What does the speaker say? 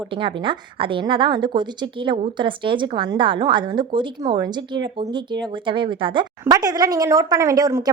போட்டிங்க அப்படின்னா அது என்ன தான் வந்து கொதிச்சு கீழே ஊற்றுற ஸ்டேஜுக்கு வந்தாலும் அது வந்து கொதிக்குமா ஒழிஞ்சு கீழே பொங்கி கீழே ஊற்றவே ஊற்றாது. பட் இதில் நீங்கள் நோட் பண்ண வேண்டிய ஒரு முக்கியமான